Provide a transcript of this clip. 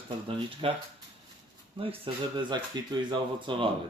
W doniczkach. No i chcę, żeby zakwitły i zaowocowały.